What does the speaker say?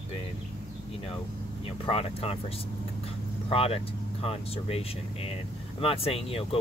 And, you know, product conservation. And I'm not saying, you know, go